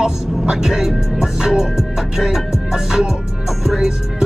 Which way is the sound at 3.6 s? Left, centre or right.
Centre.